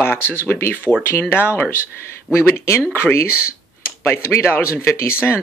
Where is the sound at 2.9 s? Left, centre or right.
Left.